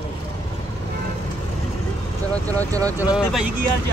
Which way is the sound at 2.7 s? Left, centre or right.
Centre.